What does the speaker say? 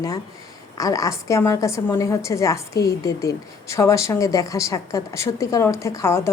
না। আর আজকে আমার কাছে মনে হচ্ছে যে আজকে ঈদের দিন, সবার সঙ্গে দেখা সাক্ষাৎ, সত্যিকার অর্থে খাওয়া।